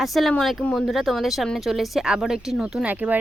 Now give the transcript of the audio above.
আসসালামু আলাইকুম বন্ধুরা, তোমাদের সামনে চলে এসেছি আবারও একটি নতুন একেবারে।